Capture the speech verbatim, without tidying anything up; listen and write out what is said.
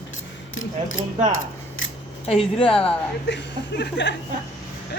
কোনটা? এই হিজড়ে আলা।